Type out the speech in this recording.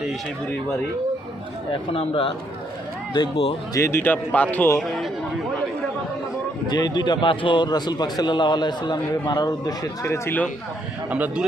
এই সেই বুড়ির বাড়ি। এখন আমরা দেখব যে দুইটা পাথর রাসূল পাক সাল্লাল্লাহু আলাইহি সাল্লামকে মারার উদ্দেশ্যে ছেড়েছিল। আমরা দূরে।